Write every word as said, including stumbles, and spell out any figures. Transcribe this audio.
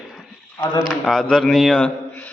आदरणीय.